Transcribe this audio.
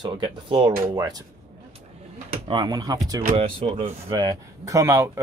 Sort of get the floor all wet. All right, I'm going to have to sort of come out.